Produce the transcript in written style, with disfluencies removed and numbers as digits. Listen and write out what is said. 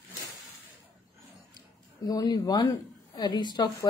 ये only one restock हुआ।